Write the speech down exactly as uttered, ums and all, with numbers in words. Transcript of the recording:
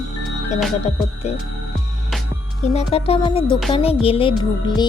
কেনাকাটা করতে। কেনাকাটা মানে দোকানে গেলে ঢুকলেই।